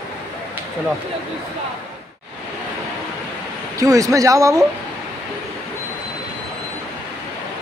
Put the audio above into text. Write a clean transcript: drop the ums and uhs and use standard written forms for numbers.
चलो, क्यों इसमें जाओ बाबू।